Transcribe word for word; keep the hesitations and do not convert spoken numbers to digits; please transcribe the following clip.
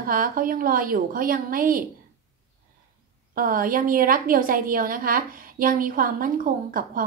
นะคะเขายังรออยู่เขายังไม่ เอ่อยังมีรักเดียวใจเดียวนะคะ ยังมีความมั่นคงกับความ